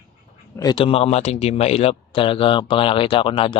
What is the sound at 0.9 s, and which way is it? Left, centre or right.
Speech, left.